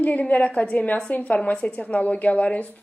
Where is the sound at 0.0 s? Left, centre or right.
Left.